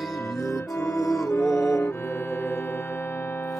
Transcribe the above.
行くおえ。